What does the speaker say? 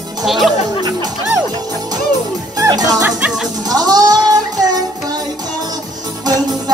Nào cùng hát lên bài ca.